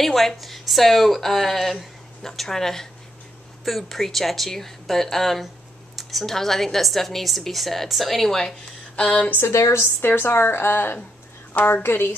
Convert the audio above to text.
Anyway, so not trying to food preach at you, but sometimes I think that stuff needs to be said. So anyway, so there's our goodie.